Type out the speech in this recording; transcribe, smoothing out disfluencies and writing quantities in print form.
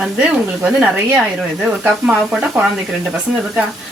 வந்து உங்களுக்கு வந்து நிறைய ஆயிரும். இது ஒரு கப் மாவு போட்டால் குழந்தைக்கு 2 பசங்க இருக்கா.